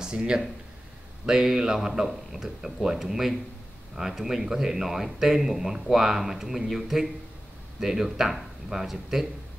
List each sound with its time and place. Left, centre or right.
0.0 s speech: centre